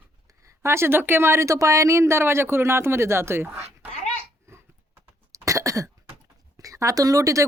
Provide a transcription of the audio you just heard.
असे धक्के मारितो पायाने आणि दरवाजा खोलून आतमध्ये जातोय. आतून लोटीतोय.